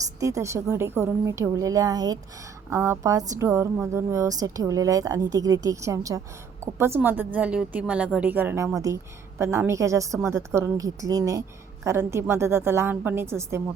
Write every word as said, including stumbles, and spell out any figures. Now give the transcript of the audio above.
व्यवस्थित असे घडी करून मी ठेवलेले आहेत. पाच ड्रॉवरमधून व्यवस्थित ठेवलेले आहेत. आणि ती ग्रितिकची आमच्या खूपच मदत झाली होती मला घडी करण्यामध्ये, पण आम्ही काय जास्त मदत करून घेतली नाही, कारण ती मदत आता लहानपणीच असते. मोठ.